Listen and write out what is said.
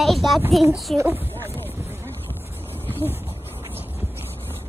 That didn't you?